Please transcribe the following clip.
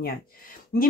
Не